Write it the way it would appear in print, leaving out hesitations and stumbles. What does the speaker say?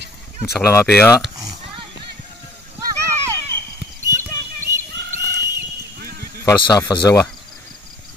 Chhak lama pe a. First half a zo a.